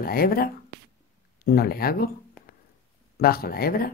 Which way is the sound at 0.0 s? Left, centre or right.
Left.